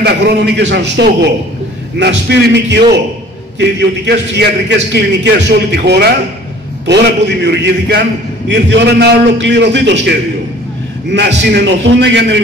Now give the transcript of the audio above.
Χρόνων είχε σαν στόχο να σπείρει ΜΚΟ και ιδιωτικές ψυχιατρικές κλινικές σε όλη τη χώρα. Τώρα που δημιουργήθηκαν, ήρθε η ώρα να ολοκληρωθεί το σχέδιο. Να συνενωθούν για να